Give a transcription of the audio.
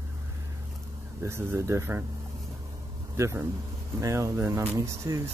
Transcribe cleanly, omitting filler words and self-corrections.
This is a different male than I'm used to.